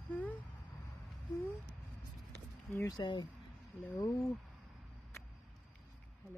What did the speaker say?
Can you say hello?